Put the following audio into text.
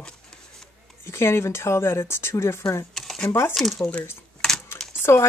You can't even tell that it's two different embossing folders. So I